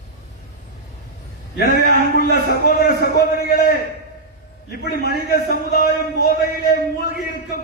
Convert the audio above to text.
எனவே அன்புள்ள சகோதர சகோதரிகளே, இப்படி மனித சமுதாயம் போதையிலே மூழ்கி இருக்க.